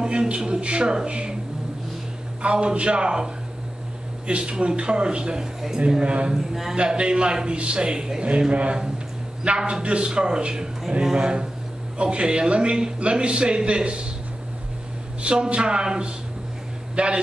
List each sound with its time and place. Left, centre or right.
0.0 s a man's voice: right
2.4 s a man's voice: right
4.3 s a man's voice: right
6.3 s a man's voice: centre
6.7 s a man's voice: right
15.2 s a man's voice: right